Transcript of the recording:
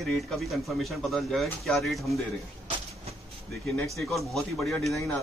Rate का भी confirmation पता चल जाएगा कि क्या रेट हम दे रहे हैं। देखिए नेक्स्ट एक और बहुत ही बढ़िया डिजाइन।